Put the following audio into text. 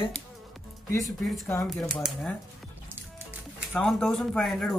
Piece பிரித்து காமிக்கிறேன் பாருங்கள். 7500.